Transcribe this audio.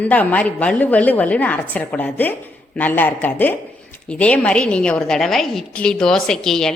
அந்த மாதிரி வலு வலு வலுன்னு அரைச்சிடக்கூடாது, நல்லா இருக்காது. இதே மாதிரி நீங்கள் ஒரு தடவை இட்லி தோசைக்கு.